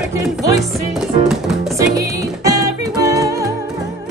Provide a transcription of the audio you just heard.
American voices singing everywhere.